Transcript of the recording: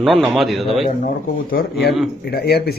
নর না মাদি দাদা ভাই? নর কবুতর, এটা এয়ার পিস।